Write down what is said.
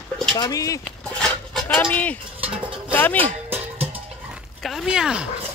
까미, 까미, 까미, 까미야.